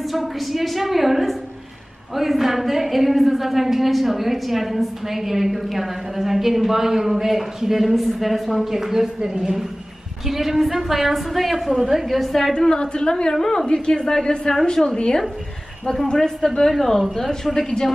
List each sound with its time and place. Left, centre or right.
0.1 s a woman's voice: centre
12.5 s a woman's voice: centre
13.3 s a woman's voice: centre
16.1 s speech: centre